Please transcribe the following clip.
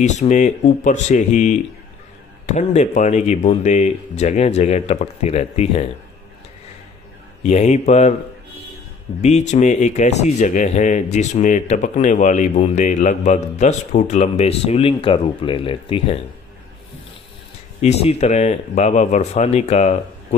इसमें ऊपर से ही ठंडे पानी की बूंदें जगह जगह टपकती रहती हैं। यहीं पर बीच में एक ऐसी जगह है जिसमें टपकने वाली बूंदें लगभग 10 फुट लंबे शिवलिंग का रूप ले लेती हैं। इसी तरह बाबा बर्फानी का।